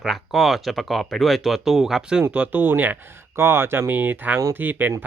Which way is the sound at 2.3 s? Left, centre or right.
Right.